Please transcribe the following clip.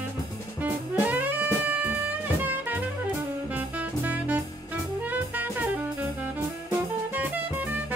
(no speech)